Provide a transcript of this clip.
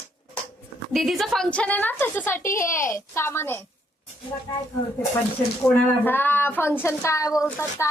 दीदीचं function आहे ना, त्याच्यासाठी हे आहे, सामान आहे. तुला काय कळते फंक्शन कोणाला? हा, फंक्शन काय बोलतात.